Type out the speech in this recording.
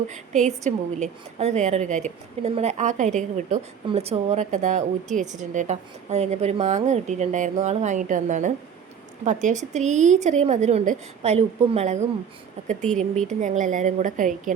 ടേസ്റ്റും പോവില്ലേ, അത് വേറൊരു കാര്യം. പിന്നെ നമ്മുടെ ആ കാര്യമൊക്കെ വിട്ടു. നമ്മൾ ചോറൊക്കെ ഇതാ ഊറ്റി വെച്ചിട്ടുണ്ട് കേട്ടോ. അത് കഴിഞ്ഞപ്പോൾ ഒരു മാങ്ങ കിട്ടിയിട്ടുണ്ടായിരുന്നു, ആൾ വാങ്ങിയിട്ട് വന്നതാണ്. അപ്പോൾ അത്യാവശ്യം ഇത്തിരി ചെറിയ മധുരമുണ്ട്. അപ്പോൾ അതിൽ ഉപ്പും മുളകും ഒക്കെ തിരുമ്പിയിട്ട് ഞങ്ങളെല്ലാവരും കൂടെ കഴിക്കണം.